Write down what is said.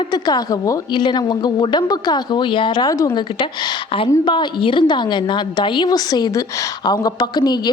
பணத்துக்காகவோ இல்லைன்னா உங்கள் உடம்புக்காகவோ யாராவது உங்ககிட்ட அன்பாக இருந்தாங்கன்னா தயவு செய்து அவங்க பக்கம் நீ.